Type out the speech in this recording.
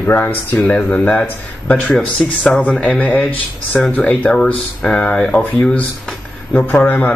Grams, still less than that. Battery of 6000 mAh, 7 to 8 hours of use, no problem at